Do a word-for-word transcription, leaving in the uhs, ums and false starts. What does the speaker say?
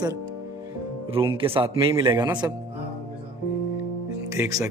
Sir room के साथ में ही मिलेगा ना सब? देख सकते।